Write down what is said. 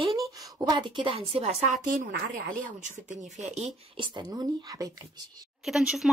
تاني، وبعد كده هنسيبها ساعتين ونعري عليها ونشوف الدنيا فيها إيه. استنوني حبايب قلبي. كده نشوف.